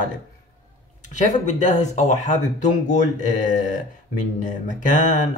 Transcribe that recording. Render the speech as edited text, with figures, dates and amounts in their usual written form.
شايفك بتجهز أو حابب تنقل من مكان.